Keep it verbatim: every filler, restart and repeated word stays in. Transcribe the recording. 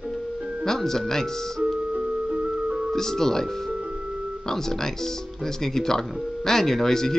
Mountains are nice. This is the life. Mountains are nice. I'm just gonna keep talking to them. Man, you're noisy.